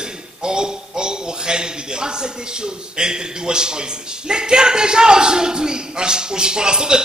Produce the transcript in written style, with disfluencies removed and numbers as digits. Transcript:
Ou o reino de Deus. Entre deux choses. Entre duas coisas. Le cœur des gens aujourd'hui Os corações das